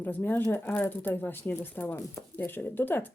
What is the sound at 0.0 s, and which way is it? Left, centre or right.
Speech, left.